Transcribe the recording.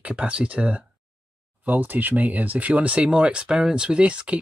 capacitor voltage meters. If you want to see more experiments with this, keep